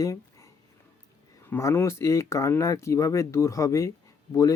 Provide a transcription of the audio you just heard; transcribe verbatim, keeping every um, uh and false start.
মানুষ এই কান্নার কীভাবে দূর হবে বলে।